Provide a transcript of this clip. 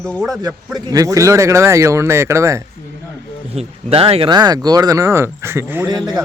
కూడా అది ఎప్పటికీ. మీ పిల్లోడు ఎక్కడవే? ఇక్కడ ఉన్న ఎక్కడవే? దా ఇక్కడ గోవర్ధను. 3 ఏళ్ళు.